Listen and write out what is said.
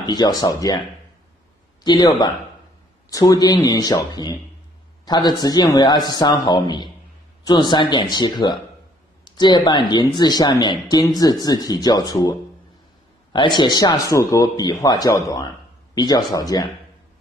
比较少见。第六版粗丁银小瓶，它的直径为23毫米，重3.7克。这一版林字下面丁字字体较粗，而且下竖钩笔画较短，比较少见。